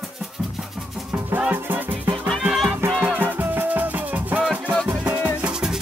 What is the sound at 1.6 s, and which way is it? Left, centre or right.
Music, right.